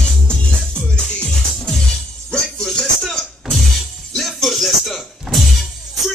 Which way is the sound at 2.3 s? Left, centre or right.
Centre.